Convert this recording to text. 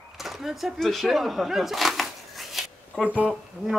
Non c'è più Sei scemo? Non c'è. Colpo 1.